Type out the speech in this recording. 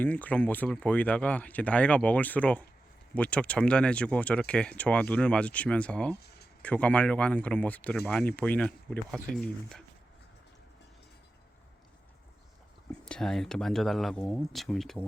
그런 모습을 보이다가 이제 나이가 먹을수록 무척 점잖해지고 저렇게 저와 눈을 마주치면서 교감하려고 하는 그런 모습들을 많이 보이는 우리 화순입니다. 자, 이렇게 만져달라고 지금 이렇게.